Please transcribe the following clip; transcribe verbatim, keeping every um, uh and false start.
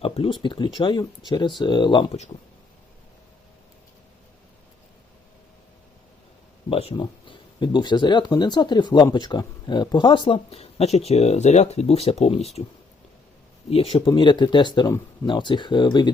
А плюс підключаю через лампочку. Бачимо, відбувся заряд конденсаторів, лампочка погасла, значить, заряд відбувся повністю. І якщо поміряти тестером на оцих вивідах